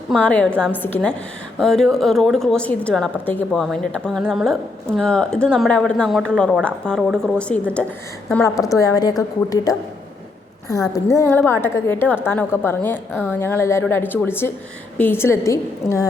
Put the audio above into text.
മാറിയാണ് അവർ താമസിക്കുന്നത്. ഒരു റോഡ് ക്രോസ് ചെയ്തിട്ട് വേണം അപ്പുറത്തേക്ക് പോകാൻ വേണ്ടിയിട്ട്. അപ്പോൾ അങ്ങനെ നമ്മൾ ഇത് നമ്മുടെ അവിടെ നിന്ന് അങ്ങോട്ടുള്ള റോഡാണ്. അപ്പോൾ ആ റോഡ് ക്രോസ് ചെയ്തിട്ട് നമ്മളപ്പുറത്ത് പോയി അവരെയൊക്കെ കൂട്ടിയിട്ട് പിന്നെ ഞങ്ങൾ പാട്ടൊക്കെ കേട്ട് വർത്തമാനമൊക്കെ പറഞ്ഞ് ഞങ്ങളെല്ലാവരും കൂടെ അടിച്ച് പൊളിച്ച് ബീച്ചിലെത്തി.